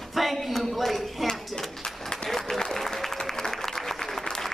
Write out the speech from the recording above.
Thank you, Blake Hampton.